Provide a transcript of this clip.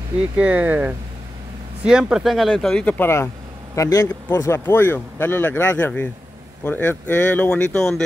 Y que siempre estén alentaditos para también por su apoyo, darle las gracias, fíjese. Es lo bonito donde.